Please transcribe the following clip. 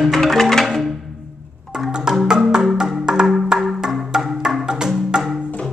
(no speech)